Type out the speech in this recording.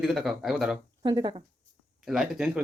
দিকে তাকাও, একবার দাঁড়াও। ফোন টাকা। লাইটটা চেঞ্জ করে।